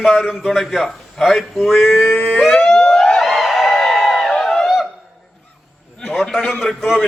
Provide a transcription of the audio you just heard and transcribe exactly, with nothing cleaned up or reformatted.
മാരും തുണയ്ക്ക. ഹായ് പൂവേ. തോട്ടകം തൃക്കോവിൽ.